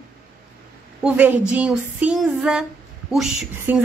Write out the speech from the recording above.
O verdinho cinza, o cinza.